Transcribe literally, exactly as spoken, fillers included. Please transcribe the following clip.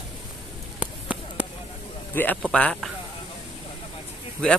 Duit apa, Pak? Duit apa?